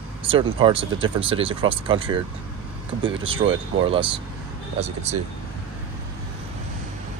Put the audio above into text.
Certain parts of the different cities across the country are completely destroyed, more or less, as you can see.